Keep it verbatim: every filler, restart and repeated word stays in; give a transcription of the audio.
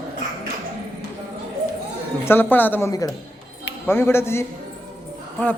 चला पळा आता मम्मीकडे. मम्मी कुठे आहे तुझी? पळा.